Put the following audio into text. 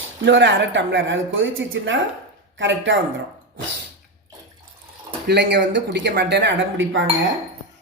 இன்னொரு அரை டம்ளர். அது கொதிச்சிச்சுன்னா கரெக்டாக வந்துடும். பிள்ளைங்க வந்து குடிக்க மாட்டேன்னு அடம் பிடிப்பாங்க.